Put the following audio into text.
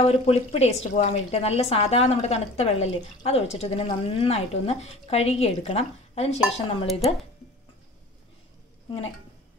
ഒരു പുളിപ്പ് ടേസ്റ്റ് പോകാൻ വേണ്ടിയിട്ട് നല്ല സാധാ നമ്മുടെ തണുത്ത വെള്ളമില്ലേ, അതൊഴിച്ചിട്ട് ഇതിനെ നന്നായിട്ടൊന്ന് കഴുകിയെടുക്കണം. അതിനുശേഷം നമ്മളിത് ഇങ്ങനെ.